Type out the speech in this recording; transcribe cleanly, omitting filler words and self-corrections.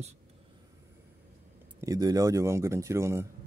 И Dual Audio вам гарантированно.